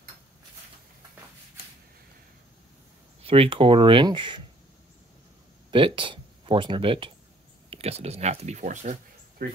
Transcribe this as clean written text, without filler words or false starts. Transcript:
3/4 inch bit, Forstner bit. I guess it doesn't have to be Forstner.